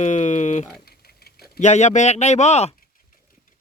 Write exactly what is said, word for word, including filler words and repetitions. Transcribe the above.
อ อย่าอย่าแบกได้บ่